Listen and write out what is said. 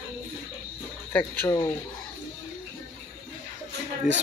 Tektro. This